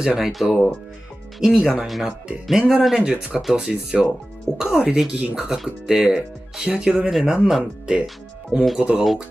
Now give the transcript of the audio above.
じゃないと意味がないなって。年がら年中使ってほしいんですよ。おかわりできひん価格って、日焼け止めでなんなんて思うことが多く。